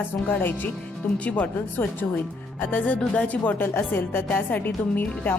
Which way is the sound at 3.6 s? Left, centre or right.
Left.